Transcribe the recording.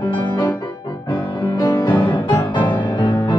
(no speech)